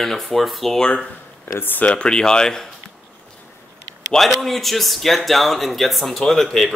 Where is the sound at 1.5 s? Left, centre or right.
Left.